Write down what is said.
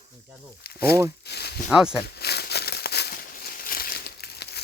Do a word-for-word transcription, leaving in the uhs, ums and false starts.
นี่จานลูก โอ้ย เอาเสร็จ